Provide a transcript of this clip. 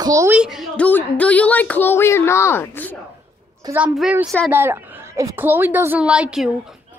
Chloe, do you like Chloe or not? Because I'm very sad that if Chloe doesn't like you,